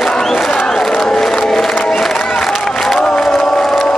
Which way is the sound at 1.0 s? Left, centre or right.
Centre.